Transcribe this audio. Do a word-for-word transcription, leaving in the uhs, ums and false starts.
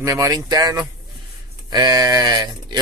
Memória interna. É, eu